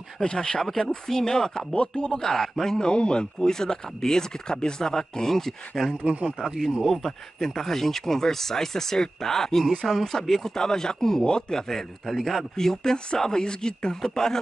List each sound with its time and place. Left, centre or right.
0.2 s speech: left
0.7 s speech: centre
2.8 s speech: left; by 5.9 s centre
6.0 s speech: right
6.8 s speech: centre